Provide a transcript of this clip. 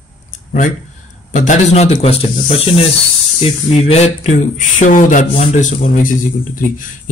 Right? But that is not the question. The question is, if we were to show that 1 raised to the power of x is equal to 3.